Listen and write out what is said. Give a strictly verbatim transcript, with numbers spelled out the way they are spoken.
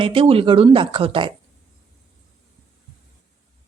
ते उलगडून दाखवतायत.